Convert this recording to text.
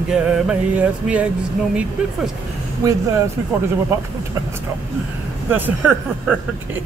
My 3 eggs, no meat breakfast with 3/4 of a bottle of Tabasco. The server came.